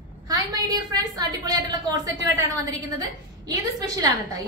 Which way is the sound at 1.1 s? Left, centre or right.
Centre.